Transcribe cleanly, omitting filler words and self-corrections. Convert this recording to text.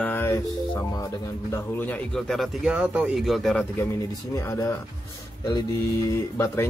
Guys, sama dengan pendahulunya Eagle Terra 3 atau Eagle Terra 3 Mini. Di sini ada LED baterai.